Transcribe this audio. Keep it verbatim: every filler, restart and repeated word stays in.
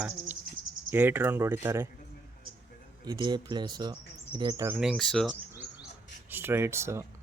Eight round ಹೊಡಿತಾರೆ. ಇದೇ place, ಇದೇ ಟರ್ನಿಂಗ್ಸು, ಸ್ಟ್ರೈಟ್ಸು.